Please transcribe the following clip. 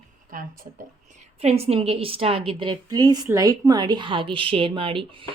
ಕಾಣಿಸುತ್ತೆ. ಫ್ರೆಂಡ್ಸ್, ನಿಮಗೆ ಇಷ್ಟ ಆಗಿದ್ದರೆ ಪ್ಲೀಸ್ ಲೈಕ್ ಮಾಡಿ, ಹಾಗೆ ಶೇರ್ ಮಾಡಿ.